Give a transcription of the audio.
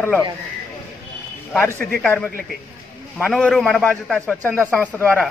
పారిశుద్ధ్య కార్మికులకి మన ఊరు మన బాధ్యత స్వచ్ఛంద సంస్థ ద్వారా.